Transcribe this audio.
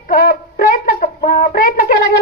प्रयत्न केला गेला.